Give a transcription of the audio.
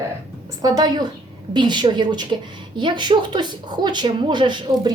Складаю більші огірочки. Якщо хтось хоче, може ж обрізати.